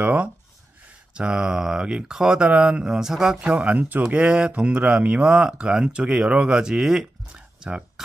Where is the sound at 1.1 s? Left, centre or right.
Centre.